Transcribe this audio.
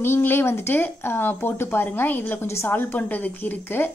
நீங்களே வந்துட்டு போட்டு பாருங்கள். இதில் கொஞ்சம் சால்வ் பண்ணுறதுக்கு இருக்குது.